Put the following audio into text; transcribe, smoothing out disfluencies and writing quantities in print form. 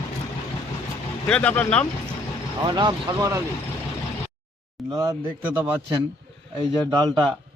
ঠিক আছে, আপনার নাম? আমার নাম সালমান আলী। দাদা, দেখতে তো পাচ্ছেন এই যে ডালটা।